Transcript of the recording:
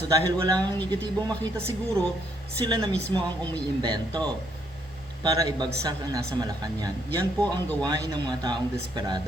So dahil wala nang negatibo makita siguro, sila na mismo ang umiimbento para ibagsak ang nasa Malacanang. Yan po ang gawain ng mga taong desperado.